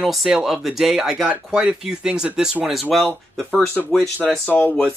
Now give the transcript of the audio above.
Sale of the day. I got quite a few things at this one as well. The first of which that I saw was